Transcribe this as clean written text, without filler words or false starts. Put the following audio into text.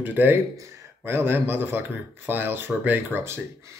Today? Well, that motherfucker files for bankruptcy.